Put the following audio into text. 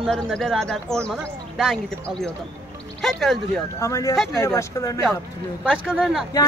Onlarınla beraber ormana ben gidip alıyordum. Hep öldürüyordu. Hep Ameliyatı bile öldürüyordu. başkalarına Yok. yaptırıyordu. Başkalarına. Yani.